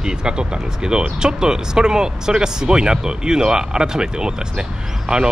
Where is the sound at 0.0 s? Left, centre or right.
Centre.